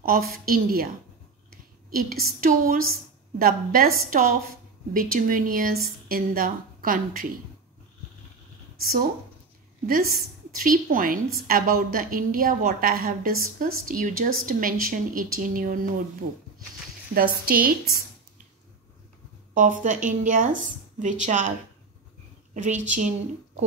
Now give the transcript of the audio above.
Of India. It stores the best of bituminous in the country. So, these 3 points about the India what I have discussed, you just mention it in your notebook. The states of the Indias which are rich in